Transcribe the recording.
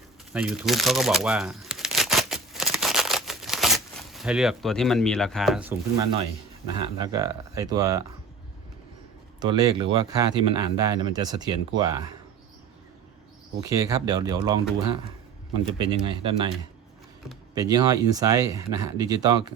ใน YouTube เขาก็บอกว่า ให้เลือกตัวที่มันมีราคาสูงขึ้นมาหน่อยนะฮะ แล้วก็ไอตัวเลขหรือว่าค่าที่มันอ่านได้เนี่ยมันจะเสถียรกว่า โอเคครับ เดี๋ยวลองดูฮะ มันจะเป็นยังไงด้านใน เป็นยี่ห้อ Insight นะฮะดิจิตอล